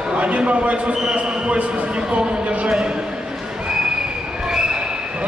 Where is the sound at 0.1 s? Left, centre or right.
Right.